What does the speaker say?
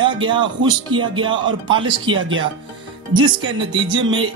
गया, खुश्क किया गया और पॉलिश किया गया, जिसके नतीजे में।